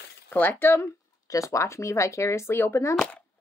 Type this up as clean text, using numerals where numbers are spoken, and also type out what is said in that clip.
Collect them. Just watch me vicariously open them.